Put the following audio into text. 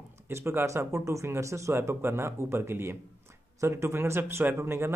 इस प्रकार से आपको टू फिंगर से स्वाइप अप करना है ऊपर के लिए। Sorry, to finger से स्वाइप अप नहीं करना।